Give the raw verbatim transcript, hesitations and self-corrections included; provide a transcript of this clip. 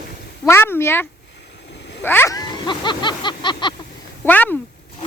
Warm, ya. Warm.